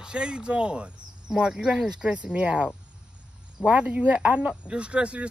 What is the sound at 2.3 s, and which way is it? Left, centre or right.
Speech, right.